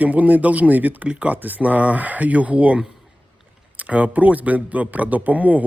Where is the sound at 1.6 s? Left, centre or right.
Right.